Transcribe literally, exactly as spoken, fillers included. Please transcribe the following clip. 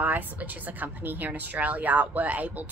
Which is a company here in Australia, were able